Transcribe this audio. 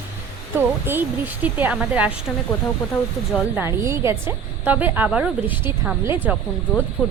তো এই বৃষ্টিতে আমাদের আশ্রমে কোথাও কোথাও তো জল দাঁড়িয়েই গেছে, তবে আবারও বৃষ্টি থামলে যখন রোদ ফুটবে।